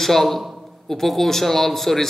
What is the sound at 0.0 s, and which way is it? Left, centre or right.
A man's voice, centre.